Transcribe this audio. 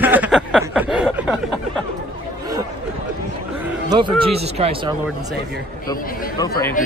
Vote for Jesus Christ, our Lord and Savior. Vote for Andrew.